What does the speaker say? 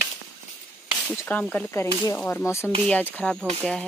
कुछ काम कल करेंगे। और मौसम भी आज ख़राब हो गया है।